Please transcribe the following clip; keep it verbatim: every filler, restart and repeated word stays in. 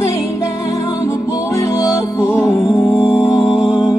Down, but boy, what for?